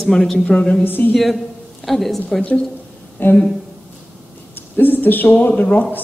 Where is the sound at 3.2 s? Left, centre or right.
Left.